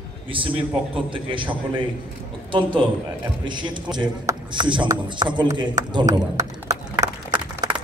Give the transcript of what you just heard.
বিসিবির পক্ষ থেকে সকলেই অত্যন্ত অ্যাপ্রিসিয়েট করছে সুসংবাদ। সকলকে ধন্যবাদ।